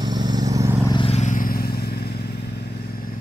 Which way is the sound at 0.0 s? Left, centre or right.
Centre.